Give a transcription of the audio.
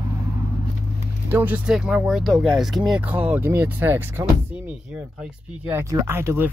Don't just take my word though, guys. Give me a call, give me a text. Come see me here in Pikes Peak Acura. I deliver.